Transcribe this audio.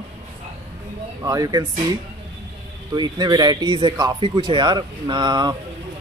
You can see, तो इतने varieties है, काफ़ी कुछ है यार।